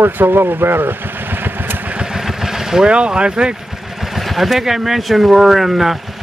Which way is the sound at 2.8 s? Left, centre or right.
Right.